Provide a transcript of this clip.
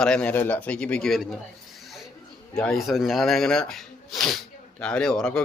പറയാൻ നേരമില്ല, freaky peaky വലിഞ്ഞ്. ഗായ്സ്, ഞാനങ്ങനെ രാവിലെ ഉറക്കം.